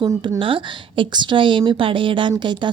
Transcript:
ఉంటున్నా. ఎక్స్ట్రా ఏమి పడేయడానికైతే.